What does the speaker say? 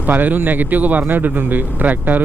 പലരും നെഗറ്റീവ് ഒക്കെ പറഞ്ഞു കേട്ടിട്ടുണ്ട് ട്രാക്ടർ.